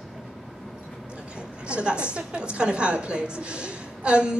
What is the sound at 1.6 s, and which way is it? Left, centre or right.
A woman's voice, right.